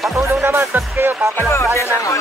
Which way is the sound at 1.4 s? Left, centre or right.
Left.